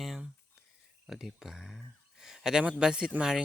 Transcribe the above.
O, di ba? Adda met bassit, Mare.